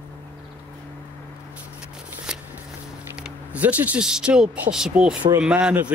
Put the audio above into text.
That it is still possible for a man of